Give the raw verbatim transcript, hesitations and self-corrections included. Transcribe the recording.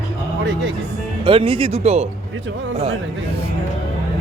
নিয়েছি দুটো। হ্যাঁ।